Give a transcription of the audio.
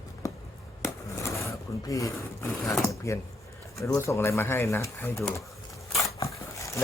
คุณพี่ปีชาเพียร ไม่รู้ว่าส่งอะไรมาให้นะ ให้ดู